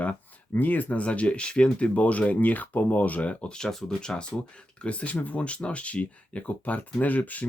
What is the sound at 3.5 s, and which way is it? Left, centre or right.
Speech, centre.